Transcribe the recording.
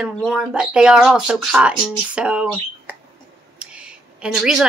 and warm, but they are also cotton, so. And the reason